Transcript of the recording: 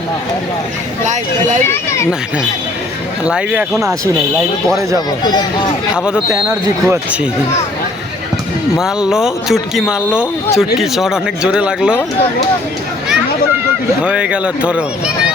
না, লাইভে এখন আসি নাই, লাইভে পরে যাব, আপাতত এনার্জি খুয়াচ্ছি। মারলো চুটকি, মারলো চুটকি, শট অনেক জোরে লাগলো, হয়ে গেল থরো।